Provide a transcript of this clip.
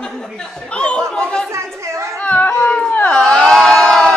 Oh, what was that, Taylor?